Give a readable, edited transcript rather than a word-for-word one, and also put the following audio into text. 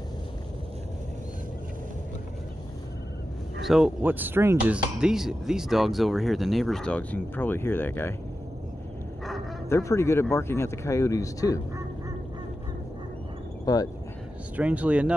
So what's strange is these dogs over here, the neighbor's dogs, you can probably hear that guy. They're pretty good at barking at the coyotes too. But strangely enough,